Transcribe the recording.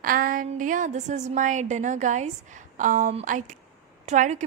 And yeah, this is my dinner, guys. I try to keep